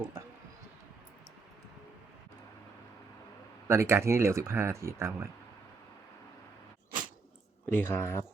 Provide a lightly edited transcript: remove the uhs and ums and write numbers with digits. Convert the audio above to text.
นาฬิกาที่นี่เร็ว15 นาทีตั้งไว้ สวัสดีครับ